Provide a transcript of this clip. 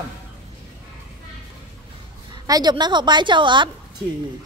ហើយយប់ហ្នឹងហូបបាយចូលអត់?